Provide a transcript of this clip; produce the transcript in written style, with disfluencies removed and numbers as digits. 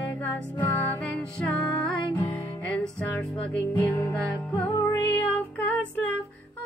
God's love and shine, and stars sparkling in the glory of God's love.